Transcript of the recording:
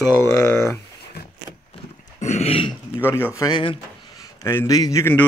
So you go to your fan, and these you can do.